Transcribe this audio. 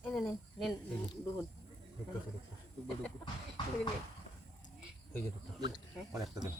এনে নেন নেন দুহুন। ঢুকতেছে, ঢুকতেছে। এই যে ঢুকতেছে। অনেকটা দিন।